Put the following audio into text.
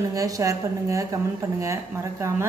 Share பண்ணுங்கள், comment பண்ணுங்கள், மறக்காமல்.